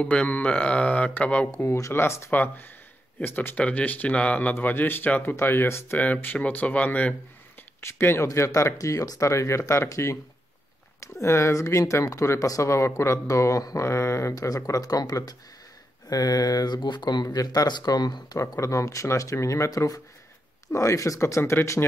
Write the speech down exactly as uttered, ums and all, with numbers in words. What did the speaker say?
Grubym kawałku żelastwa. Jest to czterdzieści na, na dwadzieścia. Tutaj jest przymocowany trzpień od wiertarki, od starej wiertarki z gwintem, który pasował akurat do, to jest akurat komplet z główką wiertarską, tu akurat mam trzynaście milimetrów. No i wszystko centrycznie.